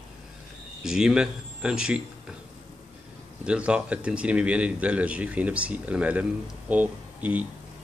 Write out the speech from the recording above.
جيم، أنشئ دلتا التمثيل المبياني للدالة g في نفس المعلم O I.